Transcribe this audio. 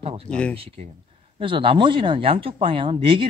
생각합니다. 쉽게 얘기하면. 그래서 나머지는 양쪽 방향은 4개.